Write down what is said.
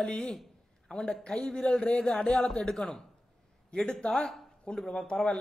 அலி, அவன் கைவிரல் ரேகை அடையாளத்தை எடுக்கணும். எடுத்தா கொண்டு பரவாயில்ல.